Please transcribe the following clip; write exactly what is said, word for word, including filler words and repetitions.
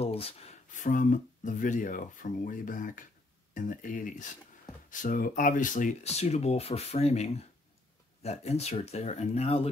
From the video from way back in the eighties. So obviously suitable for framing that insert there. And now look.